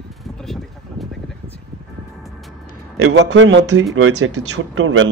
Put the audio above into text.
আপনারা সাথে থাকুন, আপনাদেরকে দেখাচ্ছি। এই ওয়াকওয়ের মধ্যেই রয়েছে একটি ছোট্ট রেল।